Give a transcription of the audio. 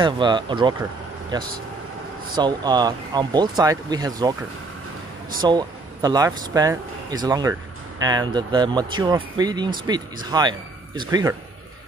Have a rocker, yes. So on both sides we have rocker. So the lifespan is longer and the material feeding speed is higher, is quicker.